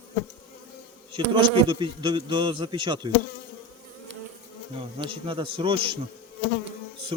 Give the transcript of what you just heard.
Ще трошки і запечатують. Ну, значить, треба срочно.